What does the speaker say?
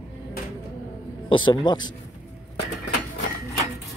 Oh, $7.